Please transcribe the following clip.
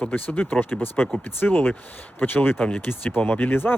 Туди-сюди, трошки безпеку підсилили, почали там якісь типу мобілізації.